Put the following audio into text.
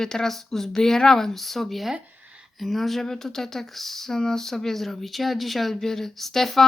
Teraz uzbierałem sobie, no żeby tutaj tak no, sobie zrobić. Ja dzisiaj odbiorę Stefan.